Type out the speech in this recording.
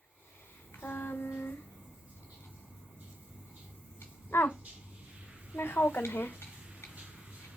อ้าว ไม่เข้ากันแฮะ